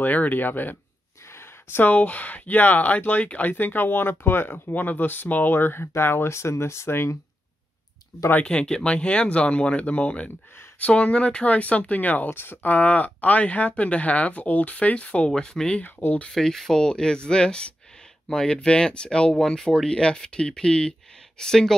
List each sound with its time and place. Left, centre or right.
0.0 s speech: left
8.5 s speech: centre
15.8 s speech: left
16.3 s speech: centre